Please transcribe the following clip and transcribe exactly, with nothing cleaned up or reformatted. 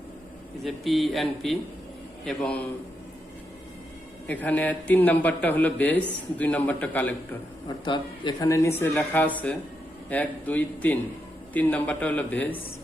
এই যে P N P, এবং এখানে তিন নাম্বারটা হলো বেস, দুই নাম্বারটা কালেক্টর। অর্থাৎ এখানে নিচে লেখা আছে এক, দুই, তিন, তিন নাম্বারটা হলো বেস।